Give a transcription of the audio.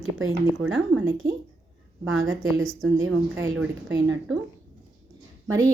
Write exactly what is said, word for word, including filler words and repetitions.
ఉడికిపోయింది కూడా మనకి బాగా తెలుస్తుంది వంకాయలు ఉడికిపోయినట్టు. మరి.